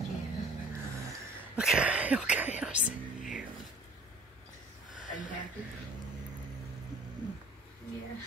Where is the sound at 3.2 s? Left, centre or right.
Centre.